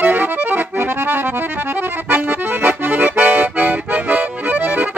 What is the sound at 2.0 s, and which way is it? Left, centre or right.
Accordion, right.